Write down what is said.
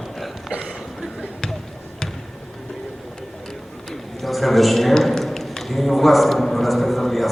Witam serdecznie. W imieniu własnym oraz prezydenta.